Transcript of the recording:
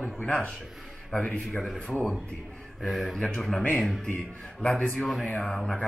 In cui nasce, la verifica delle fonti, gli aggiornamenti, l'adesione a una